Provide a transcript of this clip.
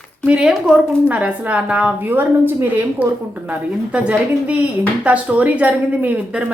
మీరేం కోరుకుంటున్నారు అసలు? నా వ్యూవర్ నుంచి మీరు ఏం కోరుకుంటున్నారు? ఇంత జరిగింది, ఇంత స్టోరీ జరిగింది మీ ఇద్దరి.